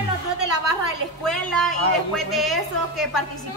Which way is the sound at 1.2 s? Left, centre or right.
Centre.